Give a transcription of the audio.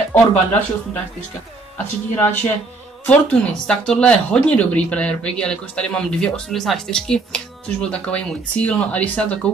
Orban, další 84. A třetí hráč je Fortunis, tak tohle je hodně dobrý player pick, jelikož tady mám dvě 84, což byl takový můj cíl, no a když se na to